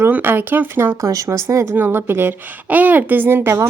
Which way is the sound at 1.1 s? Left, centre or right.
Right.